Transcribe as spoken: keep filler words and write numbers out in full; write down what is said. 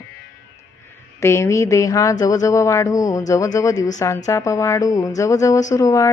तेवी देहा जवजव वाढू, जवजव दिवसांचा पवाडू, जवजव सुरवाडू.